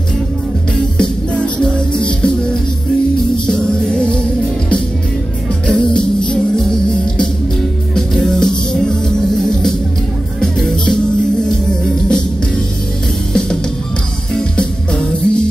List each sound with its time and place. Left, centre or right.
0.9 s music: left
3.4 s music: centre
13.3 s music: centre